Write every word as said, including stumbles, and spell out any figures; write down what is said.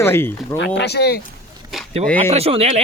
भाई. अठराशे. अठराशे.